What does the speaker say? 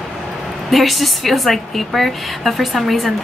Theirs just feels like paper, but for some reason